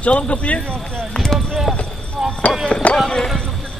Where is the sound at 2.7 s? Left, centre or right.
Left.